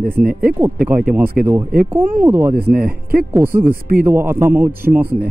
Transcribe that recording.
ですね、エコって書いてますけど、エコモードはですね、結構すぐスピードは頭打ちしますね。